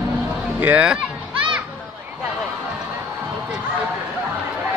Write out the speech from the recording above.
Yeah.